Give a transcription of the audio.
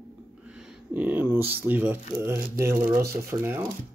And we'll sleeve up the De La Rosa for now.